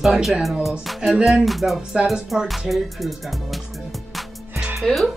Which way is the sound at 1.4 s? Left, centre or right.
Centre.